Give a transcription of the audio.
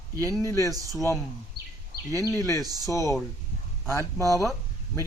എന്നിലെ സ്വം, എന്നിലെ സോൾ, ആത്മാവ്.